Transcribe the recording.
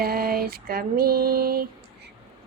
Guys, kami.